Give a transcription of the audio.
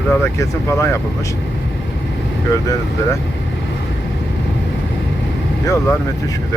Burada kesim falan yapılmış. Gördüğünüz üzere. Yollar müthiş güzel.